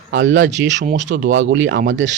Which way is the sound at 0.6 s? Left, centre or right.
Right.